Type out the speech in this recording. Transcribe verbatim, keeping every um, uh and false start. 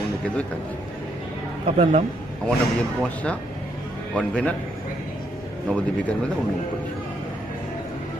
কেন্দ্রই থাকছে। আপনার নাম? আমার নাম বিজন কুমার শাহ, কনভেনার, নবদ্বীপ বিজ্ঞান মেলা উন্নয়ন পরিষদ।